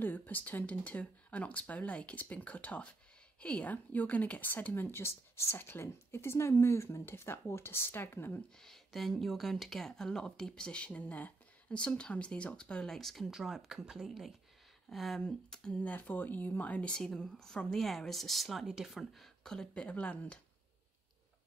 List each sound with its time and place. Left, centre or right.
0.0 s a woman's voice: left
3.6 s speech: left
4.7 s a woman's voice: left
8.5 s speech: centre; by 10.9 s left
10.9 s speech: left
11.7 s speech: left
12.9 s speech: centre
13.3 s speech: centre
15.7 s speech: left
17.3 s speech: centre
18.7 s speech: centre
18.9 s speech: centre
19.4 s speech: centre
19.7 s speech: left